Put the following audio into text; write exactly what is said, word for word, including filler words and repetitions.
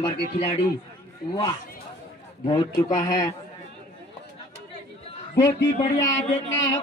Number के खिलाड़ी, वाह, बहुत चुका है। बहुत ही बढ़िया देखना।